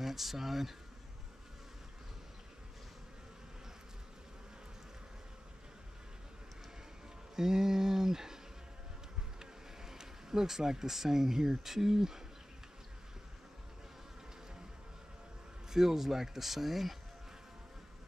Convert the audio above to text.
That side. And looks like the same here too. Feels like the same.